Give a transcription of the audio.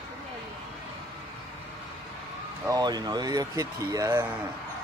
哦，原來佢叫 Kitty 啊！